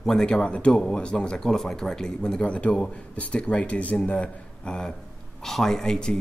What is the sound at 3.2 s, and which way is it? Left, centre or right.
Speech, left.